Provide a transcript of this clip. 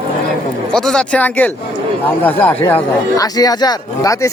কত যাচ্ছেন আঙ্কেল? দাম আছে 80,000। 80,000। দাঁতে?